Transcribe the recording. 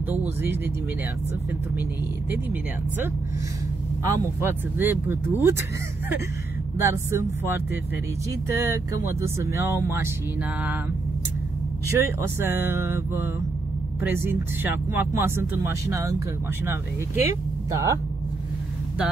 20 de dimineață, pentru mine e de dimineață. Am o față de bătut, dar sunt foarte fericită că mă duc să-mi iau mașina. Și o să vă prezint și acum. Acum sunt în mașina încă, mașina veche, da.